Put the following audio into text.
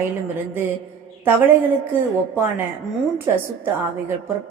வாயிலுமிருந்து தவளைகளுக்கு ஒப்பான 3 அசுத்த ஆவிகள்.